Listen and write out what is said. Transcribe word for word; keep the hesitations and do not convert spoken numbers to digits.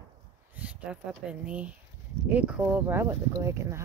Stuff up in there. It cool, bro. I'm about to go back in the house.